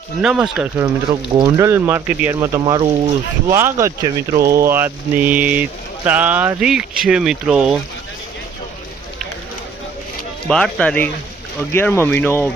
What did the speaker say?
નમસ્કાર ખેડૂત મિત્રો, ગોંડલ માર્કેટ યાર્ડમાં તમારું સ્વાગત છે. મિત્રો, આજની તારીખ છે મિત્રો 12 તારીખ, 11મો મહિનો.